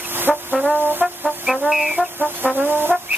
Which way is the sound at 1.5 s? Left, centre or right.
Centre.